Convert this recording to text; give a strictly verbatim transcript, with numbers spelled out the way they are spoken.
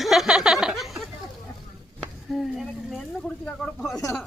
எனக்கு மென்னு குடிச்சா கூட போதும்.